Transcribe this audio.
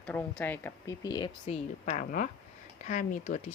ตรงใจกับพี่ๆ FC หรือเปล่าเนาะถ้ามีตัวที่